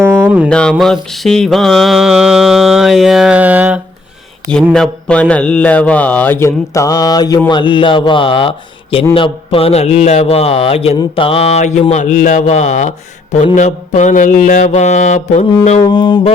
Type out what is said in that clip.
ஓம் நம சிவாய. என்னப்பன் அல்லவா என் தாயும் அல்லவா, என்னப்பன் அல்லவா என் தாயும் அல்லவா, பொன்னப்பன் அல்லவா பொன்னம்ப.